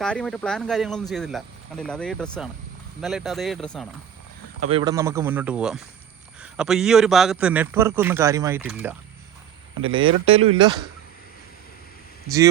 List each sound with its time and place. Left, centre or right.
0.0 s a man's voice: centre
4.6 s a man's voice: centre
9.8 s speech: centre